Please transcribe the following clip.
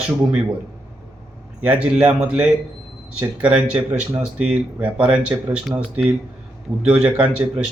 पार्श्वभूमीवर या जिल्ह्यामधले शेतकऱ्यांचे प्रश्न असतील, व्यापाऱ्यांचे प्रश्न असतील, उद्योजकांचे प्रश्न.